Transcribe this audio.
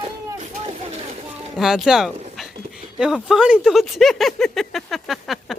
હા, જાઓ. એમાં પાણી તો છે.